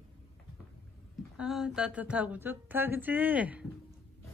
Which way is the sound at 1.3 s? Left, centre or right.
Centre.